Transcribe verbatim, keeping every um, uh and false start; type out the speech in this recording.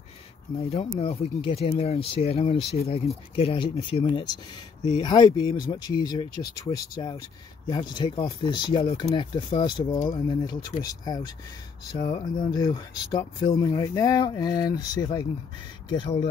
And I don't know if we can get in there and see it. I'm going to see if I can get at it in a few minutes. The high beam is much easier, it just twists out. You have to take off this yellow connector first of all, and then it'll twist out. So I'm going to stop filming right now and see if I can get hold of